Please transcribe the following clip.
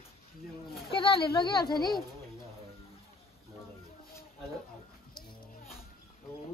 केटाहरूले लगिहाल्छ नि।